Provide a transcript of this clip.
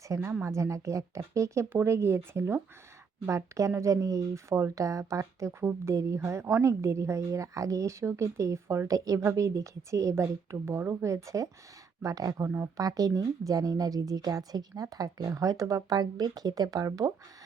না, মাঝে নাকি একটা পেকে পড়ে গিয়েছিল, বাট কেন জানি এই ফলটা পাকতে খুব দেরি হয়, অনেক দেরি হয়। এর আগে এসেও কিন্তু এই ফলটা এভাবেই দেখেছি, এবার একটু বড় হয়েছে, বাট এখনও পাকেনি। জানি না রিজিকে আছে কিনা, থাকলে হয়তো বা পাকবে, খেতে পারবো।